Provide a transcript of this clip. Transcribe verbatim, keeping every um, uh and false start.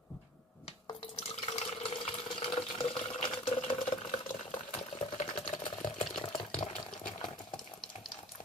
(no speech)